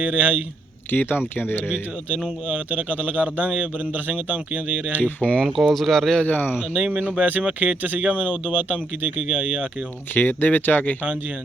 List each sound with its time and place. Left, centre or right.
0.0 s a man's voice: right
0.9 s speech: left
2.1 s a man's voice: centre; by 5.0 s right
5.2 s speech: left
5.7 s speech: centre
6.2 s speech: left
7.2 s a man's voice: right
10.2 s speech: left